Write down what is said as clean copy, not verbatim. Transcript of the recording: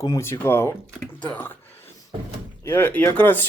Кому цікаво. Так. Я якраз.